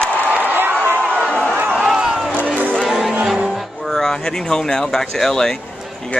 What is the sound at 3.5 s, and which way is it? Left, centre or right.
Speech, centre.